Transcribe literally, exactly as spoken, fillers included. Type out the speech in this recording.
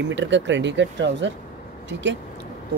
Metre का करंडी का trouser, ठीक है। तो।